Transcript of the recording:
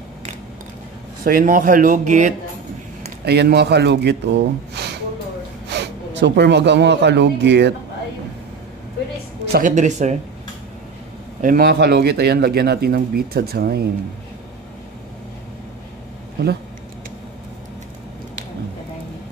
So, ayan mga kalugit. Ayan mga kalugit, oh. Super maga mga kalugit. Sakit diri, sir. Ayan mga kalugit, ayan, lagyan natin ng betadine. Wala.